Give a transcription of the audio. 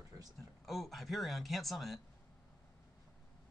Oh, Hyperion can't summon it.